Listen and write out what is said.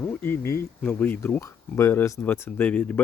Ну і мій новий друг БРС-29Б.